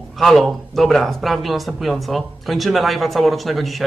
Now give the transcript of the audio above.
Halo, dobra, sprawa wygląda następująco. Kończymy live'a całorocznego dzisiaj.